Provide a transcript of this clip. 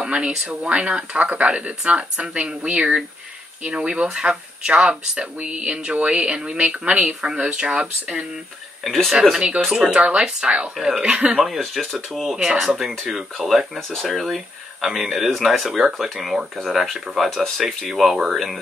Money, so why not talk about it? It's not something weird. You know, we both have jobs that we enjoy and we make money from those jobs, and just that money goes towards our lifestyle. Yeah, money is just a tool. It's not something to collect necessarily. I mean, it is nice that we are collecting more because that actually provides us safety while we're in